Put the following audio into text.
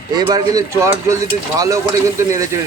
এবার কিন্তু চট জলদি একটু ভালো করে কিন্তু নেড়ে চেড়ে।